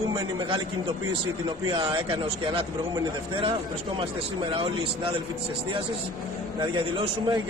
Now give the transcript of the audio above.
Μεγάλη κινητοποίηση την οποία έκανε ο ΣΚΕΑΝΑ την προηγούμενη Δευτέρα. Βρισκόμαστε σήμερα όλοι οι συνάδελφοι της εστίασης να διαδηλώσουμε.